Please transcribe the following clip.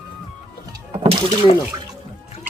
പൊടി മീനോ?